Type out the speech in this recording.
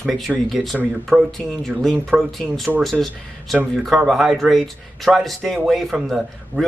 Make sure you get some of your proteins, your lean protein sources, some of your carbohydrates. Try to stay away from the real